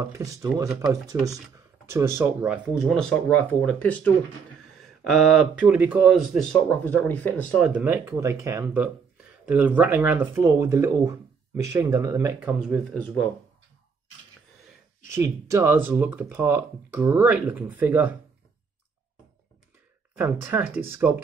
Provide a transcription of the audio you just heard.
Pistol as opposed to two assault rifles. One assault rifle, one a pistol. Purely because the assault rifles don't really fit inside the mech. Well, they can, but they're rattling around the floor with the little machine gun that the mech comes with as well. She does look the part. Great looking figure. Fantastic sculpt.